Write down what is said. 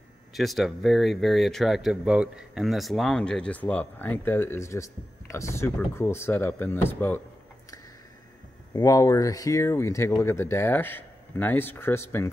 Just a very, very attractive boat. And this lounge I just love. I think that is just a super cool setup in this boat. While we're here, we can take a look at the dash. Nice, crisp, and